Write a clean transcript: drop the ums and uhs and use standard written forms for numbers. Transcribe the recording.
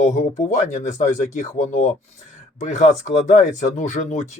Угрупування, не знаю, з яких воно бригад складається, ну, женуть.